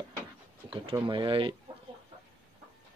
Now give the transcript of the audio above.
Ukatoa mayai.